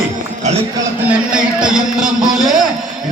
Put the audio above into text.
കളിക്കളത്തിൽ എണ്ണയിട്ട യന്ത്രം പോലെ.